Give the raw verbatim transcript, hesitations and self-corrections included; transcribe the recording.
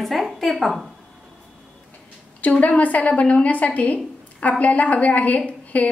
आहे ते पाहू. चिवडा मसाला बनवण्यासाठी आपल्याला हवे आहेत हे.